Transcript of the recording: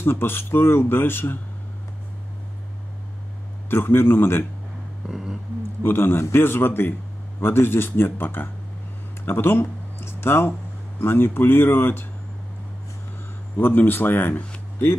Построил дальше трехмерную модель. Вот она, без воды. Воды здесь нет пока. А потом стал манипулировать водными слоями. И